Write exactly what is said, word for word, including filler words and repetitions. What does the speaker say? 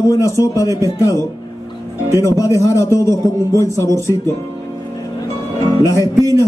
Buena sopa de pescado que nos va a dejar a todos con un buen saborcito. Las espinas.